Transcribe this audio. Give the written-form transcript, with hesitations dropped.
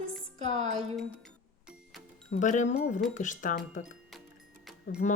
Натискаю. Беремо в руки штампик.